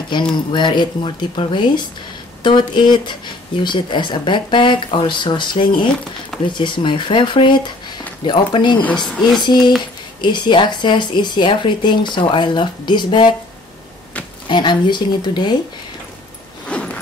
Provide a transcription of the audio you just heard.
I can wear it multiple ways, tote it, use it as a backpack, also sling it, which is my favorite. The opening is easy, easy access, easy everything. So I love this bag and I'm using it today.